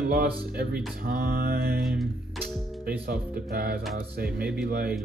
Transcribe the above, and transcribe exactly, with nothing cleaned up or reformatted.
Loss every time, based off the past, I'll say maybe like.